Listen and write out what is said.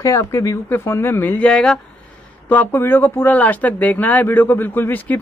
है आपके वीवो के फ़ोन में मिल जाएगा। तो आपको वीडियो को पूरा लास्ट तक देखना है, वीडियो को बिल्कुल भी स्किप।